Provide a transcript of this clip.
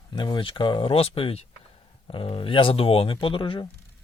Невеличка розповідь. Я задоволений подорожжю.